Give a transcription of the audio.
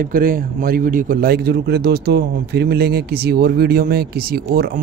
करें, हमारी वीडियो को लाइक ज़रूर करें। दोस्तों हम फिर मिलेंगे किसी और वीडियो में किसी और।